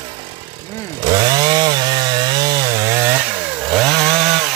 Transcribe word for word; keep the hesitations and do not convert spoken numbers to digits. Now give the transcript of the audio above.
Hmm.